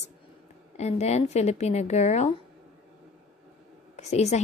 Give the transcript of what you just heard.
And then, Filipina Girl. Kasi isa.